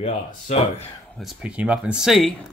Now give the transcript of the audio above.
We are. So let's pick him up and see.